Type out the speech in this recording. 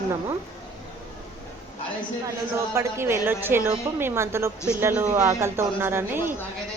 ఉన్నాము. వాళ్ళు లోపలికి వెళ్ళొచ్చేలోపు మేము అంతలో పిల్లలు ఆకలితో ఉన్నారని.